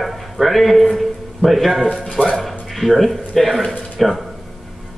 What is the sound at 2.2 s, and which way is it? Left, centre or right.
Speech, left.